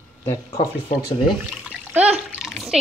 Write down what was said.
That coffee filter there. Ugh,